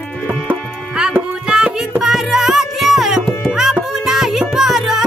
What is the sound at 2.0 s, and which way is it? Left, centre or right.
Music, centre.